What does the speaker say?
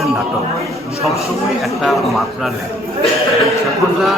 নাটক সবসময় একটা মাত্রা নেয় এবং শেখরদা।